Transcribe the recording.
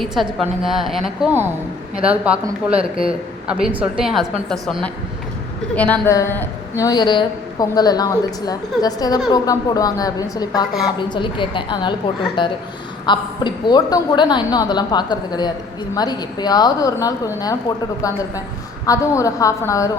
Recharge பண்ணுங்கள், எனக்கும் ஏதாவது பார்க்கணும் போல் இருக்குது அப்படின்னு சொல்லிட்டு என் ஹஸ்பண்ட்டை சொன்னேன். ஏன்னா அந்த நியூ இயரு பொங்கல் எல்லாம் வந்துச்சுல, ஜஸ்ட் ஏதோ ப்ரோக்ராம் போடுவாங்க அப்படின்னு சொல்லி பார்க்கலாம் அப்படின்னு சொல்லி கேட்டேன். அதனால் போட்டு விட்டார். அப்படி போட்டும் கூட நான் இன்னும் அதெல்லாம் பார்க்கறது கிடையாது. இது மாதிரி எப்போயாவது ஒரு நாள் கொஞ்சம் நேரம் போட்டுட்டு உட்காந்துருப்பேன். அதுவும் ஒரு half an hour.